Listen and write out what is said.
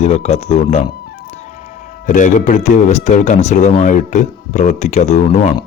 വെക്കാത്തത് കൊണ്ടാണ്. രേഖപ്പെടുത്തിയ വ്യവസ്ഥകൾക്ക് അനുസൃതമായിട്ട് പ്രവർത്തിക്കാത്തത് കൊണ്ടുമാണ്.